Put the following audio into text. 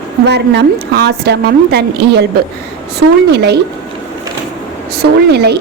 வர்ணம், ஆசிரமம், தன் இயல்பு. சூழ்நிலை.